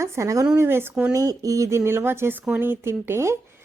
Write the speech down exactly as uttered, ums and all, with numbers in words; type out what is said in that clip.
శనగ నూనె వేసుకొని ఇది నిల్వ చేసుకొని తింటే.